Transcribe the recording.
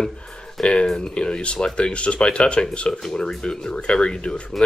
And you know, you select things just by touching. So if you want to reboot into recovery, you do it from there.